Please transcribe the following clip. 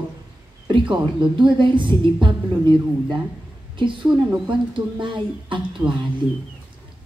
Ricordo due versi di Pablo Neruda che suonano quanto mai attuali.